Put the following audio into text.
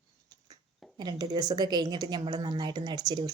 2 ദിവസമൊക്കെ കഴിഞ്ഞിട്ട് നമ്മൾ നന്നായിട്ട് അടിച്ചൊരു.